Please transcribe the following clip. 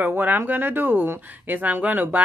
What I'm gonna do is I'm gonna buy.